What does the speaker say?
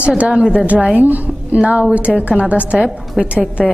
Once you're done with the drying, now we take another step. We take the